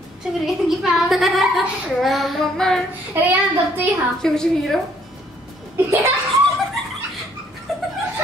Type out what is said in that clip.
شوف ريان كيف عامل. ريان ضبطيها. شوفي شوفي هيرو.